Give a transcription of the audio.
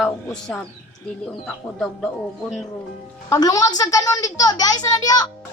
Og usab, dili unta ko daog-daogon ron. Paglungag sa kanon dito, biyahe sa na diya.